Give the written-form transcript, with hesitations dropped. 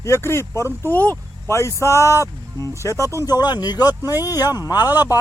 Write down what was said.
एकरी, परंतु पैसा शेतातून जेवढा निघत नाही, ह्या मालाला.